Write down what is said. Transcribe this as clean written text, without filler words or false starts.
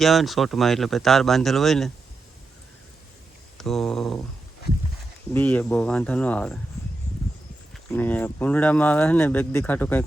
આવે ને શોર્ટમાં, એટલે પછી તાર બાંધેલો હોય ને તો બીએ બહુ વાંધો ન આવે. ને ભૂંડડામાં આવે ને બેગ દીખાટું કંઈક.